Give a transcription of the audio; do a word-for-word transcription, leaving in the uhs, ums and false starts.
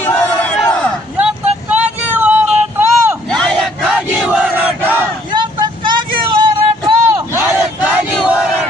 ಯಾತಕ್ಕಾಗಿ ಹೋರಾಟ? ನ್ಯಾಯಕ್ಕಾಗಿ ಹೋರಾಟ. ಯಾತಕ್ಕಾಗಿ ಹೋರಾಟ? ನ್ಯಾಯಕ್ಕಾಗಿ ಹೋರಾಟ.